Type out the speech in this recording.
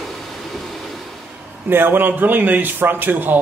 Now, when I'm drilling these front two holes,